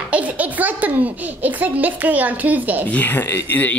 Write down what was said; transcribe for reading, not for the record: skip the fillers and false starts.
It's like mystery on Tuesdays. Yeah.